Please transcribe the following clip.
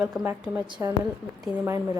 Welcome back to my channel Tini Mind.